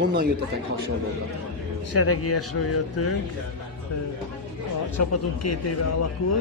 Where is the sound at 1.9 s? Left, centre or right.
Left.